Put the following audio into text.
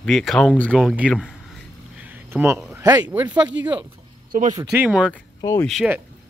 Viet Cong's going to get him. Come on. Hey, where the fuck you go? So much for teamwork. Holy shit.